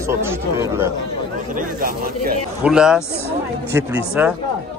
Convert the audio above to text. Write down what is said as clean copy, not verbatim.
Sotishni ko'riladi. Xullas, teplitsa.